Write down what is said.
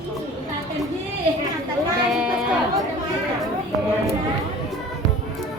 เต็มที่ แดง